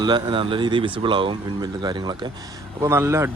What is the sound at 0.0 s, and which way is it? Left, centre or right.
Speech, centre.